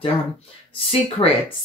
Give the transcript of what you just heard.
secrets.